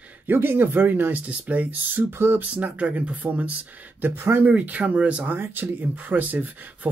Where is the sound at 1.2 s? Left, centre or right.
Right.